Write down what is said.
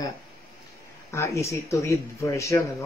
Easy to read version, ano?